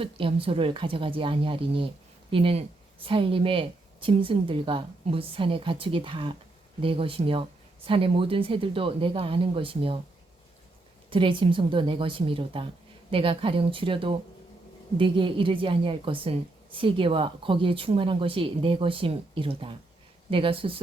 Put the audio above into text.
염소를 가져가지 아니하리니 이는 산림의 짐승들과 뭇산의 가축이 다 내 것이며 산의 모든 새들도 내가 아는 것이며 들의 짐승도 내 것임이로다. 내가 가령 주려도 네게 이르지 아니할 것은 세계와 거기에 충만한 것이 내 것임이로다. 내가.